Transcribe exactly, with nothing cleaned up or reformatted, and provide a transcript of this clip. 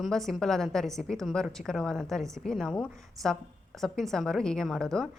ತುಂಬ ಸಿಂಪಲ್ ಆದಂಥ ರೆಸಿಪಿ, ತುಂಬ ರುಚಿಕರವಾದಂಥ ರೆಸಿಪಿ. ನಾವು ಸಪ್ ಸೊಪ್ಪಿನ ಸಾಂಬಾರು ಹೀಗೆ ಮಾಡೋದು.